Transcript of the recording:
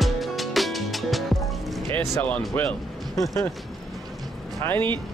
Hair salon Will. Tiny.